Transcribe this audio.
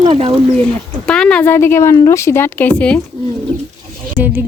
পানা যায় দিকে বান রশিদ আটকাইছে। যেদিক।